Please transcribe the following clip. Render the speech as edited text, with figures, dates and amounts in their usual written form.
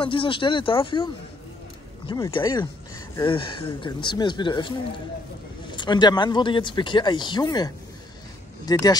An dieser Stelle dafür. Junge, geil. Kannst du mir das bitte öffnen? Und der Mann wurde jetzt bekehrt. Ey, Junge, der